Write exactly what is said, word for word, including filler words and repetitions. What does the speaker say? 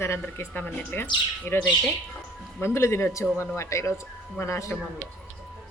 అందరికీ ఇస్తామన్నట్లుగా ఈరోజు అయితే మందులు దినోత్సవం అనమాట ఈరోజు మన ఆశ్రమంలో.